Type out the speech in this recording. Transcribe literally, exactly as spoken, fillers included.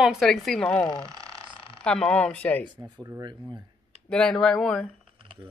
Arm so they can see my arm. How my arm shape. It's not for the right one. That ain't the right one?